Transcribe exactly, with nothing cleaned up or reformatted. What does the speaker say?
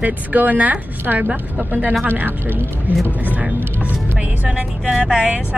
Let's go na sa Starbucks. Papunta na kami actually Yep. sa Starbucks. Okay, so nandito na tayo sa